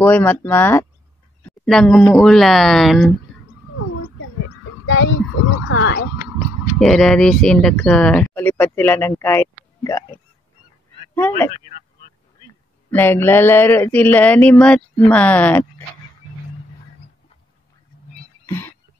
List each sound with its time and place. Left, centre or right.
0.0 s speech: centre
4.8 s speech: left
6.8 s speech: centre
12.9 s speech: centre